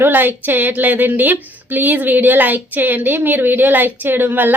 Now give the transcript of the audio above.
Like చేయట్లేదండి. Please video like చేయండి. మీరు వీడియో లైక్ చేయడం వల్ల.